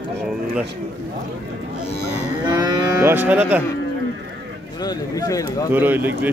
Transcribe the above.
Oldilar. Yosh qanaqa? 4 oylik, 5 oylik. 4 oylik, 5.